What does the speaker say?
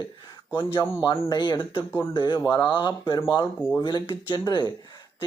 கொஞ்சம் மண்ணை எடுத்துக்கொண்டு வராகப் பெருமாள் கோவிலுக்கு சென்று.